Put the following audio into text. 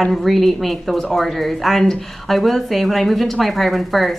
And really make those orders. And I will say, when I moved into my apartment first,